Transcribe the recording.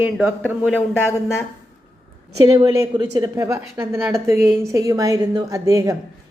Doctor മൂലം ഉണ്ടാകുന്ന ചിലവുകളെക്കുറിച്ചൊരു പ്രഭാഷണം നടത്തുകയും ചെയ്യുമായിരുന്നു അദ്ദേഹം.